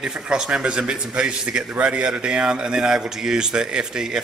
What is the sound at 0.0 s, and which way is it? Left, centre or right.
A man's voice, centre.